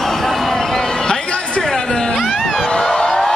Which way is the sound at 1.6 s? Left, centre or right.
Centre.